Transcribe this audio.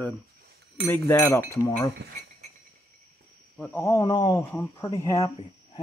Make that up tomorrow. But all in all, I'm pretty happy.